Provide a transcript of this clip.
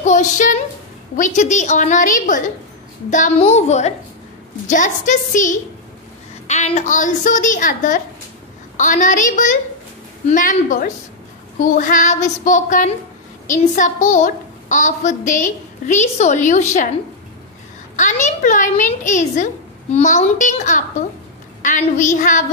Question which the Honorable, the mover, just see, and also the other honorable members who have spoken in support of the resolution. Unemployment is mounting up and we have